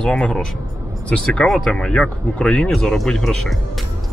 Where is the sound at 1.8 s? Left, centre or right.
Centre.